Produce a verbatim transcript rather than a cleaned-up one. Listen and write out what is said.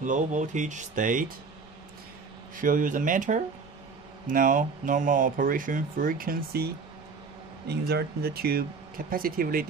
Low voltage state. Show you the meter. Now normal operation frequency. Insert the tube capacitively.